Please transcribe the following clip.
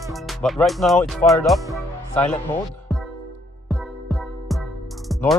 But right now, it's fired up, silent mode.